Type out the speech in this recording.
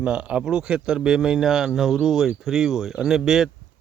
આપણું ખેતર 2 મહિના નવરું હોય, ફ્રી હોય અને બે